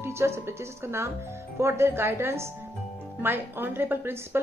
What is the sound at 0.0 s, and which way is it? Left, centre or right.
Speech, right.